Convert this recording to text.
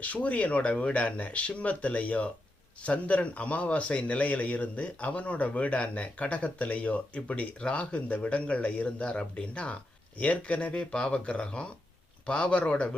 சூரியனோட வீடான சிம்மத்திலேயோ, சந்திரன் அமாவாசை நிலையில இருந்து அவனோட வீடான கடகத்திலேயோ இப்படி ராகு இந்த விடங்கள்ல இருந்தார் அப்படின்னா ஏற்கனவே பாவகிரகம் பாவரோட